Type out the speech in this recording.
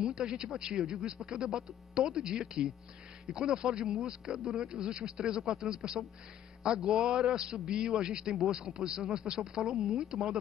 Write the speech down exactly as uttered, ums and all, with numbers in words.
Muita gente batia. Eu digo isso porque eu debato todo dia aqui. E quando eu falo de música, durante os últimos três ou quatro anos, o pessoal agora subiu, a gente tem boas composições, mas o pessoal falou muito mal da